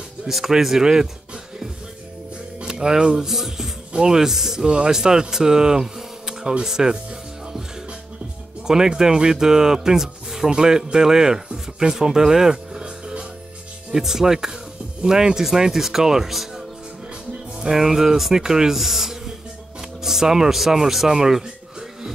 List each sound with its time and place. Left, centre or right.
0.3 s speech: centre
2.6 s speech: centre
8.6 s speech: centre